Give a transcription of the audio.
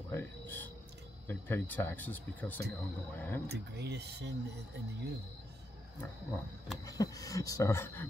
Slaves. They paid taxes because they owned the land. The greatest sin in the universe. Well, so.